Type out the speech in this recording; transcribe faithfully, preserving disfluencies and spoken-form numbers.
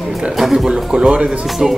Claro, tanto por los colores, decís tú,